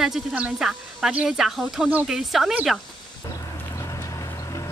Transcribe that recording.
在就去他们家，把这些家伙统统给消灭掉。